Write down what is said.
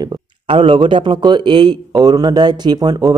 আৰু লগতে আপোনালোকৰ এই অৰুণোদয় 3.0।